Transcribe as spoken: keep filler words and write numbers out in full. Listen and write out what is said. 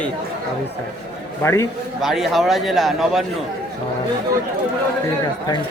আবু সাইদ। বাড়ি? বাড়ি হাওড়া জেলা, নবান্ন। ও, ঠিক আছে, thank.